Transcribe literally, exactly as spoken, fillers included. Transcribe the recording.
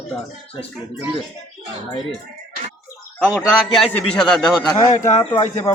শেষ করে দিলাম রে। হায় হায় রে। বাবু, টাকা কি আইছে? বিশ হাজার দেখো টাকা। হ্যাঁ, টাকা তো আইছে বাবা।